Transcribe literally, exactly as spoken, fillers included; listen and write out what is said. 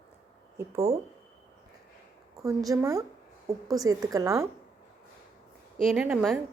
இப்போது கொஞ்சமாக உப்பு சேர்த்துக்கலாம். ஏன்னா நம்ம